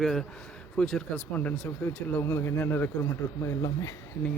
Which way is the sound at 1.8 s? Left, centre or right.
Left.